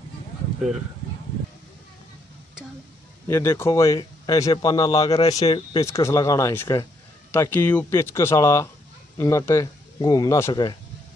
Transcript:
फिर ये देखो भाई, ऐसे पाना लाकर ऐसे पेचकस लगाना है इसका, ताकि यू पेचकस वाला नट घूम ना सके।